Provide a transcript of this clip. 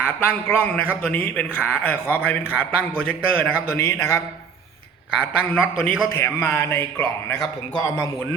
ตั้งกล้องนะครับ ตัวนี้เป็นขาขออภัยเป็นขาตั้งโปรเจคเตอร์นะครับ ตัวนี้นะครับ ขาตั้งน็อตตัวนี้เขาแถมมาในกล่องนะครับ ผมก็เอามาหมุน